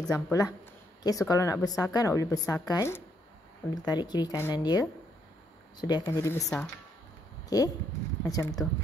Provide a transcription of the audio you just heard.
Example lah. Okay, so kalau nak besarkan, awak boleh besarkan. Boleh tarik kiri kanan dia. So dia akan jadi besar. Okay, macam tu.